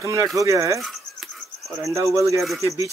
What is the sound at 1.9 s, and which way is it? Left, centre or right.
Speech, right.